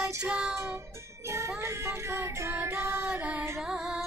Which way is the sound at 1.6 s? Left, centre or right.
Right.